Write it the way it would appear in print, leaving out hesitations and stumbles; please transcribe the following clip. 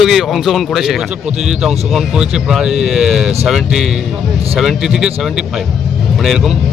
অংশগ্রহণ করেছে এখানে? বছর প্রতিযোগিতা অংশগ্রহণ করেছে প্রায় 70 থেকে 75, মানে এরকম।